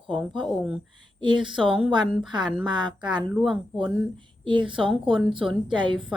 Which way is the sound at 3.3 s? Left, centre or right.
Centre.